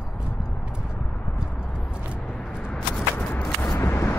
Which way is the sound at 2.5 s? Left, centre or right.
Centre.